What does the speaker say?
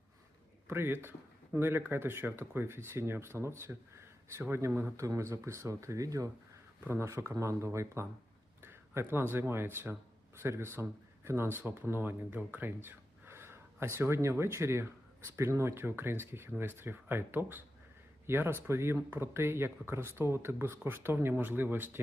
Привіт! Не лякайте, що я в такій офіційній обстановці. Сьогодні ми готуємося записувати відео про нашу команду iPlan. iPlan займається сервісом фінансового планування для українців. А сьогодні ввечері в спільноті українських інвесторів iTalks я розповім про те, як використовувати безкоштовні можливості.